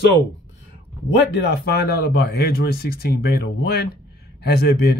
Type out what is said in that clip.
So, what did I find out about Android 16 Beta 1? Has there been